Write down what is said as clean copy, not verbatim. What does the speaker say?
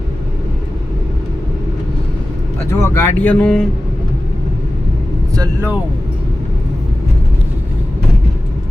આ જો ગાડીઓનું ચલો.